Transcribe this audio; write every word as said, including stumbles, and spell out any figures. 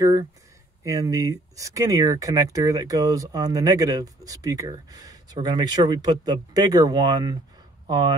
And the skinnier connector that goes on the negative speaker. So we're gonna make sure we put the bigger one on.